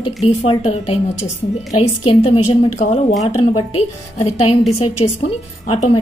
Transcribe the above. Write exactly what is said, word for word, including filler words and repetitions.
Default time వచ్చేస్తుంది. రైస్కి ఎంత మెజర్మెంట్ కావాలో వాటర్ని బట్టి అది టైం డిసైడ్ చేసుకుని ఆటోమేటిక్.